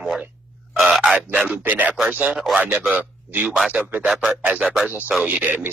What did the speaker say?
Morning. I've never been that person, or I never viewed myself as that person. So yeah, it means.